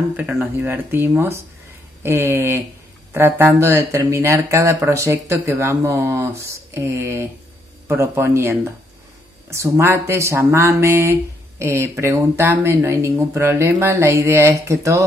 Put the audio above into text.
Pero nos divertimos tratando de terminar cada proyecto que vamos proponiendo. Sumate, llamame, pregúntame, no hay ningún problema. La idea es que todos